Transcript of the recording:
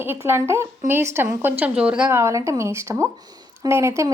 ఇట్లా అంటే మీ ఇష్టం, కొంచెం జోరుగా కావాలంటే మీ ఇష్టము. నేనైతే.